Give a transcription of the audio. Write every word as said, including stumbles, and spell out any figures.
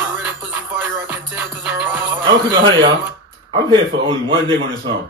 I'm keeping a hundred, y'all. I'm here for only one nigga on this song.